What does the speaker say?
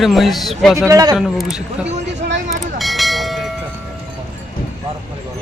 म्हैस बाजार मित्रांनो बघू शकता.